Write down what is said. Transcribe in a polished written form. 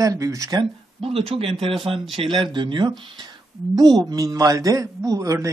Bir üçgen. Burada çok enteresan şeyler dönüyor. Bu minvalde bu örnek.